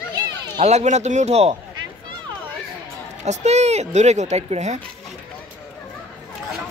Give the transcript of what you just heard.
আর লাগবে না, তুমি উঠো আস্তে দূরে টাইট করে। হ্যাঁ।